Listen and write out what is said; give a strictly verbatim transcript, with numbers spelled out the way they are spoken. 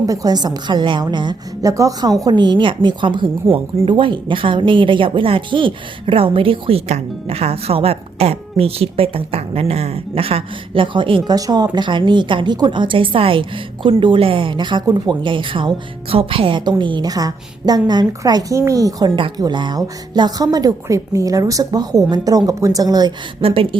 เป็นคนสำคัญแล้วนะ แล้วก็เขาคนนี้เนี่ยมีความหึงหวงคุณด้วยนะคะ ในระยะเวลาที่เราไม่ได้คุยกันนะคะ เขาแบบแอบมีคิดไปต่างๆ นานานะคะ แล้วเขาเองก็ชอบนะคะนี่การที่คุณเอาใจใส่ คุณดูแลนะคะ คุณห่วงใยเขา เขาแพ้ตรงนี้นะคะ ดังนั้นใครที่มีคนรักอยู่แล้ว แล้วเข้ามาดูคลิปนี้แล้วรู้สึกว่าโหมันตรงกับคุณจังเลย มันเป็น